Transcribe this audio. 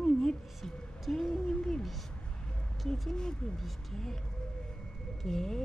Neredesin? Gel bebiş. Gelsene bebiş gel. Gel.